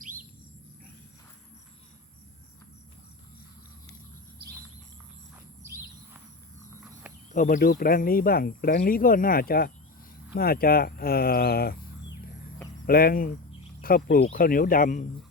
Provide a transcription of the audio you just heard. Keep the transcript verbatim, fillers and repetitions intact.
ก็มาดูแปลงนี้บ้าง แปลงนี้ก็น่าจะ น่าจะเอ่อ แปลงข้าวปลูกข้าวเหนียวดำ